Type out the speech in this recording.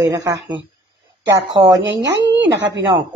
นะคะ นี่ จากข้อใหญ่ๆ นะคะ พี่น้อง